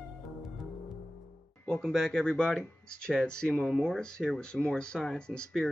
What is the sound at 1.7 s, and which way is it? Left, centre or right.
Speech, centre.